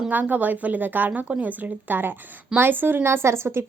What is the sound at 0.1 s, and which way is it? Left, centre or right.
A woman's voice, right.